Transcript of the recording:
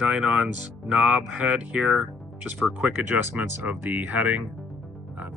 Dynons knob head here, just for quick adjustments of the heading.